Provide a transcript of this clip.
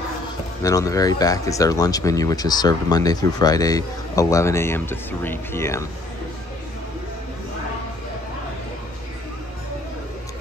And then on the very back is their lunch menu, which is served Monday through Friday, 11 a.m. to 3 p.m.